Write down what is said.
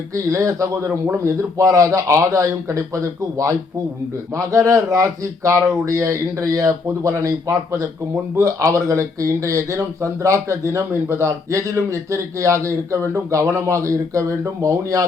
இளைய சகோதரர் மூலம் எதிர்பாராத ஆதாயம் கிடைப்பதற்கு வாய்ப்பு உண்டு. மகர ராசிக்காரருடைய இன்றைய பொது பலனை பார்ப்பதற்கு முன்பு அவர்களுக்கு இன்றைய தினம் சந்திராஷ்ட தினம் என்பதால் எதிலும் எச்சரிக்கையாக இருக்க வேண்டும், கவனமாக இருக்க வேண்டும், மௌனியாக.